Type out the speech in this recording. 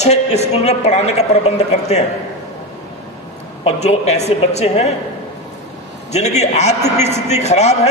अच्छे स्कूल में पढ़ाने का प्रबंध करते हैं। और जो ऐसे बच्चे हैं जिनकी आर्थिक स्थिति खराब है।